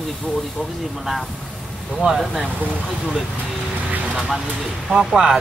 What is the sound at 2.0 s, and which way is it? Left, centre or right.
Speech, centre.